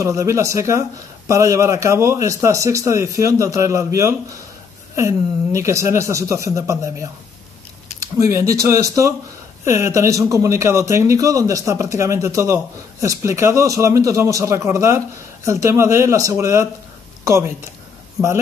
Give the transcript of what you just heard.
De Vilaseca para llevar a cabo esta sexta edición del Trail Albiol, ni que sea en esta situación de pandemia. Muy bien, dicho esto, tenéis un comunicado técnico donde está prácticamente todo explicado. Solamente os vamos a recordar el tema de la seguridad COVID, ¿vale?